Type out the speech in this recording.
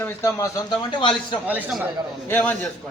ఇస్తాం మా సొంతం అంటే వాళ్ళ ఇష్టం, ఏమని చేసుకోండి.